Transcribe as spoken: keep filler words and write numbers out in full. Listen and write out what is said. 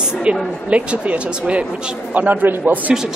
In lecture theatres, where, which are not really well suited.